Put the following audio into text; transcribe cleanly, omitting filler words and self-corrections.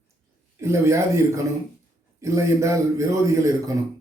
இல்லை வியாதி இருக்கணும், இல்லை என்றால் விரோதிகள் இருக்கணும்.